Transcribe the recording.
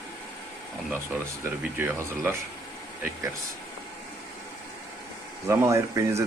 Ondan sonra sizlere videoyu hazırlar, ekleriz. Zaman ayırıp beni izlediğiniz